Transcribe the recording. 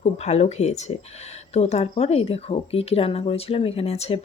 খুব ভালো খেয়েছে। তো তারপর এই দেখো কী কী রান্না করেছিলাম। এখানে আছে।